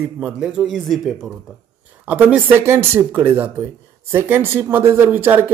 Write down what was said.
शिफ्टमधले जो easy paper होता. आता मी सेकंड शिफ्टकडे जातोय. सेकंड शिफ्टमध्ये जर विचार केला.